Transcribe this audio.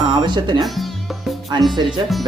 ആവശ്യത്തിന് അനുസരിച്ച്.